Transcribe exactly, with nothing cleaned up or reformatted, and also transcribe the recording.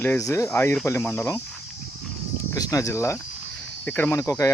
Village, Agiripalli మండలం, కృష్ణా జిల్లా. ఇక్కడ మనకు ఒక.